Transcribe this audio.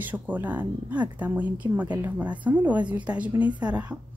شوكولا هكذا. المهم كما قال لهم راسهم، le résultat عجبني صراحة.